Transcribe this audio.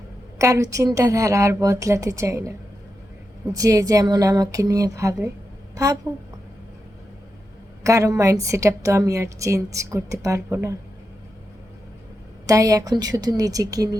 কারো চিন্তাধারা আর বদলাতে চাই না। যে যেমন আমাকে নিয়ে ভাবে ভাবুক, কারো mind set up তো আমি আর চেঞ্জ করতে পারবো না। তাই এখন শুধু নিজেকে নিয়ে।